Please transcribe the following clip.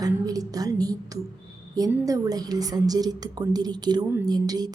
கண்விழித்தாள் நீத்து. எந்த உலகில் சஞ்சரித்துக் கொண்டிருக்கிறோம் என்றே.